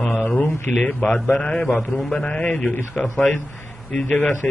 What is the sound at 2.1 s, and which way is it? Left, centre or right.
Speech, left.